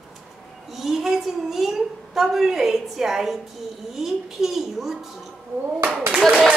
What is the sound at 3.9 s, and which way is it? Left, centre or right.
Speech, centre.